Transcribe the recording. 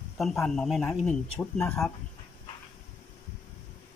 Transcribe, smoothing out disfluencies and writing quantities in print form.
ต้นพันธุ์หน่อแม่น้ำอีกหนึ่งชุดนะครับ